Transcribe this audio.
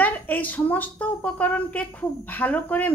এই সমস্ত উপকরণকে খুব ভালো করে।